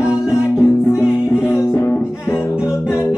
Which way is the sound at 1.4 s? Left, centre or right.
Left.